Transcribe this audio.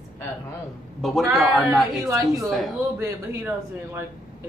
at home. But what if y'all are not He like you a exclusive? little bit, but he doesn't like.